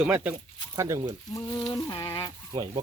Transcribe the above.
มาจังพันจังหมื่น 15,000 ห่วยบ่